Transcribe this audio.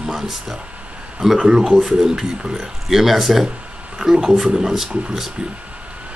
Monster. I make a look out for them people there. You hear me I say? Make a look out for them unscrupulous people.